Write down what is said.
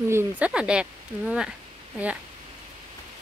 Nhìn rất là đẹp đúng không ạ? Đây ạ.